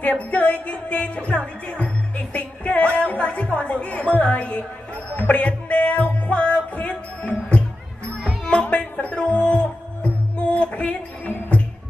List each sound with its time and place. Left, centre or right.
0.1 s music: left
4.2 s a woman's voice: left
5.1 s music: left